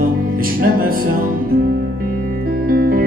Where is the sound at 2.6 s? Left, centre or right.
Right.